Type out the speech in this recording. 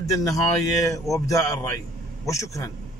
النهاية وابداء الرأي، وشكرا.